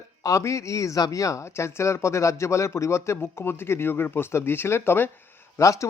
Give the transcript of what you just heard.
আমির ই Jamia chancellor পদে রাজ্যপালের পরিবর্তে মুখ্যমন্ত্রীকে নিয়োগের প্রস্তাব দিয়েছিলেন। তবে রাষ্ট্রপতি।